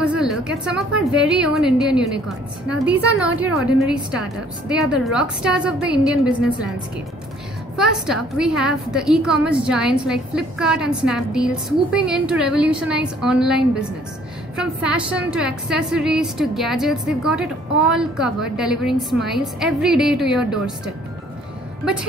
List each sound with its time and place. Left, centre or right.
0.0 s a woman's voice: centre
7.7 s a woman's voice: centre